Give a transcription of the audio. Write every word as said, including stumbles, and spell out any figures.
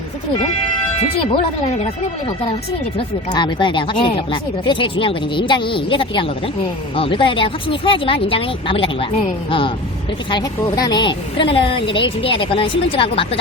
세팅이든 둘 중에 뭘 하든 간에 내가 손해볼 일은 없다라는 확신이 이제 들었으니까. 아, 물건에 대한 확신이 들었구나. 네, 확신이 들었어요. 그게 제일 중요한 거지. 이제 임장이 이래서 필요한 거거든. 네. 어, 물건에 대한 확신이 서야지만 임장이 마무리가 된 거야. 네. 어, 그렇게 잘 했고, 그 다음에, 그러면은 이제 내일 준비해야 될 거는 신분증하고 막도장.